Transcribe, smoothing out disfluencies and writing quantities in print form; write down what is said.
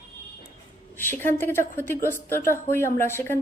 সেখান থেকে যা ক্ষতিগ্রস্তটা হই আমরা, সেখান।